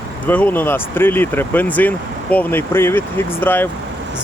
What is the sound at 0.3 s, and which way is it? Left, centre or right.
Speech, centre.